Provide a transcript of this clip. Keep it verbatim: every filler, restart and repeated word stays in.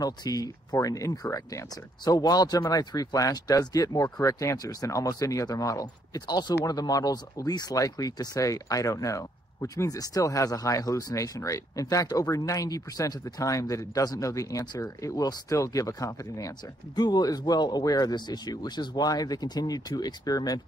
Penalty for an incorrect answer. So while Gemini three Flash does get more correct answers than almost any other model, it's also one of the models least likely to say, I don't know, which means it still has a high hallucination rate. In fact, over ninety percent of the time that it doesn't know the answer, it will still give a confident answer. Google is well aware of this issue, which is why they continue to experiment.